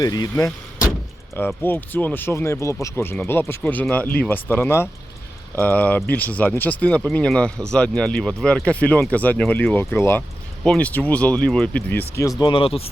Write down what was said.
Рідне. По аукціону, що в неї було пошкоджено? Була пошкоджена ліва сторона, більше задня частина, поміняна задня ліва дверка, фільонка заднього лівого крила, повністю вузол лівої підвіски з донора тут.